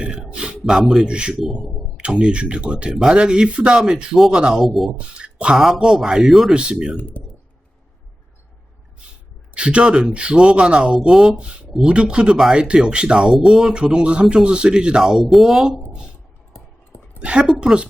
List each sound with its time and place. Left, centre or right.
0.0 s a sound: centre
0.6 s speech: centre
4.6 s speech: centre
4.9 s speech: centre
6.6 s speech: centre
6.9 s speech: left
9.6 s speech: centre
16.9 s a woman's voice: centre